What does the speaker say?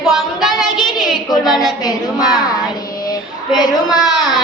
கொங்கணகிரி குவள பெருமாளே பெருமாளே.